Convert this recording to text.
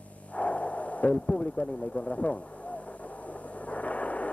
El público anima y con razón.